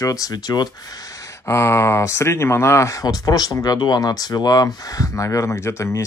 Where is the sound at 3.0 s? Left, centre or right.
Left.